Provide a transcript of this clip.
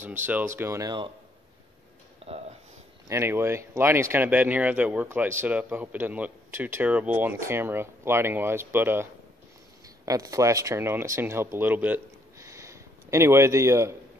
Some cells going out. Anyway, lighting's kind of bad in here. I have that work light set up. I hope it doesn't look too terrible on the camera lighting wise, but I had the flash turned on. That seemed to help a little bit. Anyway, the